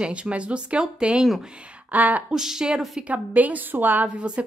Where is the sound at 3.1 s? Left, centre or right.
Right.